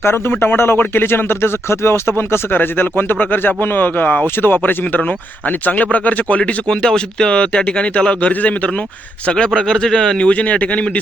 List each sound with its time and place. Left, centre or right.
0.0 s speech: left
6.7 s speech: centre; by 8.7 s left
9.2 s a man's voice: centre